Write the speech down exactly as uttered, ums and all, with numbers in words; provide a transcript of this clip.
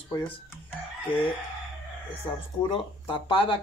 Pollos, que está oscuro, tapada.